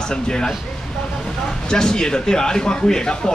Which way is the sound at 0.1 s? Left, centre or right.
Centre.